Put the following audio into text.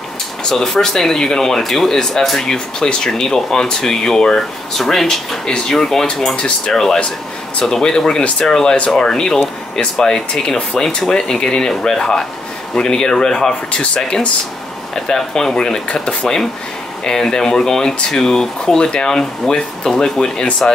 So the first thing that you're going to want to do is, after you've placed your needle onto your syringe, is you're going to want to sterilize it. So the way that we're going to sterilize our needle is by taking a flame to it and getting it red hot. We're going to get it red hot for 2 seconds. At that point, we're going to cut the flame, and then we're going to cool it down with the liquid inside.